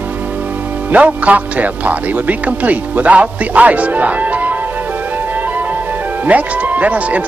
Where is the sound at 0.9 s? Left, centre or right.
Right.